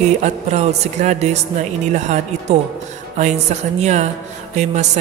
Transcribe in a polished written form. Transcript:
At proud si Gladys na inilahad ito. Ayon sa kanya ay masaya.